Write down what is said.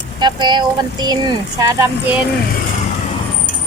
กาแฟโอวัลติน ชาดำเย็น